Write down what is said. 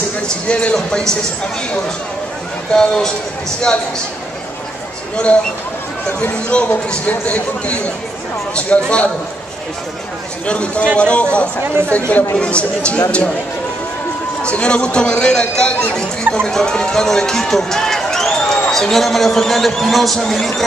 Cancilleres de los países amigos, invitados especiales, señora Tatiana Hidrobo, presidenta ejecutiva de Ciudad Alfaro, señor Gustavo Baroja, prefecto de la provincia de Pichincha, señor Augusto Barrera, alcalde del Distrito Metropolitano de Quito, señora María Fernanda Espinosa, ministra.